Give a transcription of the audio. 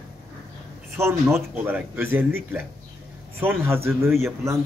Son not olarak özellikle son hazırlığı yapılan.